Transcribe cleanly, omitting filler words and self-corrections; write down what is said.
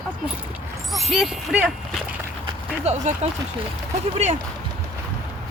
Atma. Bir buraya. Biraz daha uzaktan çek şöyle. Hadi buraya.